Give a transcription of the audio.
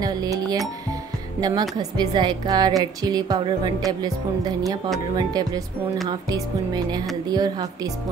ले लिया है। नमक हस्ब ज़ायका, red chilli powder 1 tablespoon, धनिया powder 1 tablespoon, half teaspoon मैंने हल्दी और हाफ टी स्पून।